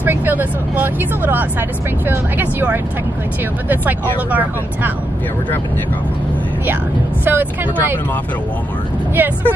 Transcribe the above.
Springfield is, well, he's a little outside of Springfield. I guess you are technically too, but it's like all of our hometown. Yeah, we're dropping Nick off on the way. Yeah, so it's kind of like... We're dropping him off at a Walmart. Yes,